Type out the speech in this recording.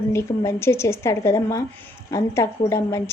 నీకు మంచి చేస్తాడు కదమ్మా, అంతా కూడా మంచి.